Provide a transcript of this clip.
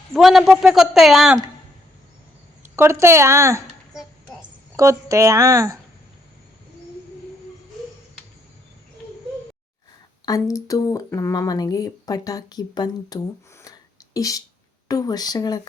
ಭುವನ ಪೊಪ್ಪೆ ಕೊತ್ತೆಯಾ? ಕೊಡ್ತೆಯಾ? ಕೊತ್ತೆಯಾ? ಅಂತೂ ನಮ್ಮ ಮನೆಗೆ ಪಟಾಕಿ ಬಂತು. ಇಷ್ಟು ವರ್ಷಗಳ.